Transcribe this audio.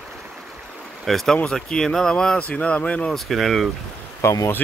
Estamos aquí en nada más y nada menos que en el famosísimo.